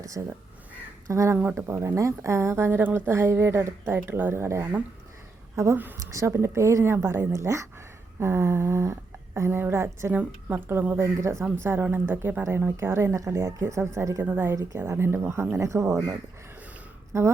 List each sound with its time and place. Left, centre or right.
0.2 s speech: right
9.5 s speech: right
11.6 s speech: right
14.2 s a woman's voice: right
17.1 s a woman's voice: right